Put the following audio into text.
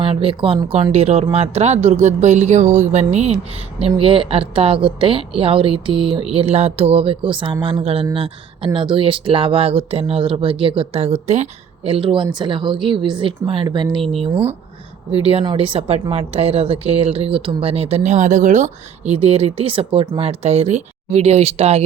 ಮಾಡಬೇಕು ಅಂದ್ಕೊಂಡಿರೋರು ಮಾತ್ರ ದುರ್ಗದ ಬೈಲಿಗೆ ಹೋಗಿ ಬನ್ನಿ. ನಿಮಗೆ ಅರ್ಥ ಆಗುತ್ತೆ ಯಾವ ರೀತಿ ಎಲ್ಲ ತೊಗೋಬೇಕು ಸಾಮಾನುಗಳನ್ನು ಅನ್ನೋದು, ಎಷ್ಟು ಲಾಭ ಆಗುತ್ತೆ ಅನ್ನೋದ್ರ ಬಗ್ಗೆ ಗೊತ್ತಾಗುತ್ತೆ. ಎಲ್ಲರೂ ಒಂದು ಸಲ ಹೋಗಿ ವಿಸಿಟ್ ಮಾಡಿ ಬನ್ನಿ ನೀವು. ವಿಡಿಯೋ ನೋಡಿ ಸಪೋರ್ಟ್ ಮಾಡ್ತಾ ಇರೋದಕ್ಕೆ ಎಲ್ರಿಗೂ ತುಂಬಾ ಧನ್ಯವಾದಗಳು. ಇದೇ ರೀತಿ ಸಪೋರ್ಟ್ ಮಾಡ್ತಾಯಿರಿ. ವಿಡಿಯೋ ಇಷ್ಟ ಆಗಿ.